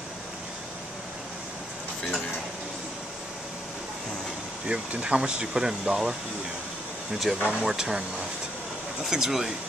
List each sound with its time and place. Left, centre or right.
4.6 s speech: right
7.4 s speech: centre
9.1 s speech: centre